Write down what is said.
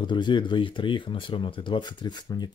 Друзей, двоих-троих, но все равно ты 20-30 монет.